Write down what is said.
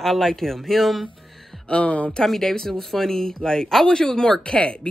I liked him. Tommy Davidson was funny. Like, I wish it was more Cat.